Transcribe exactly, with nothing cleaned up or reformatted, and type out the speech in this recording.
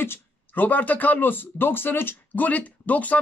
Roberto Carlos doksan üç, Gullit doksan.